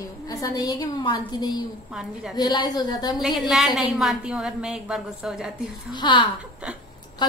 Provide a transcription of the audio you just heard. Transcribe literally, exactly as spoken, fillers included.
ऐसा नहीं है कि मैं मानती नहीं हूँ, मान भी जाती, रियलाइज हो जाता है मुझे, लेकिन मैं नहीं मानती हूँ अगर मैं एक बार गुस्सा हो जाती हूँ तो। हाँ।